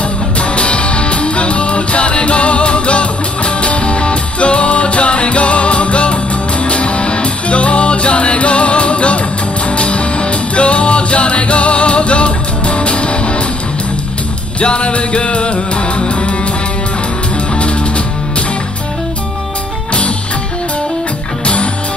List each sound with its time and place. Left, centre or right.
0.4 s music: left
14.6 s music: left
17.6 s music: left